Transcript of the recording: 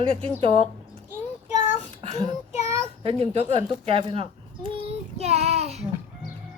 เรียกจิ้งจก จิ้งจกจิ้งจก เห็นจิ้งจกเอิ้นตุ๊กแกพี่น้อง จิ้งแก อืม